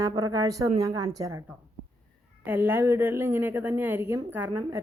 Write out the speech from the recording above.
പുറ കാഴ്ച ഒന്ന് ഞാൻ കാണിച്ചു തരാം കേട്ടോ. എല്ലാ വീടുകളിലും ഇങ്ങനെയൊക്കെ തന്നെയായിരിക്കും. കാരണം.